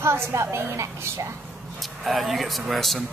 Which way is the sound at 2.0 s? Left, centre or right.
Centre.